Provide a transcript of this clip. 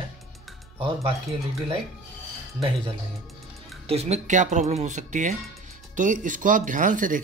और बाकी LED light नहीं जल रही है। तो इसमें क्या प्रॉब्लम हो सकती है, तो इसको आप ध्यान से देखें।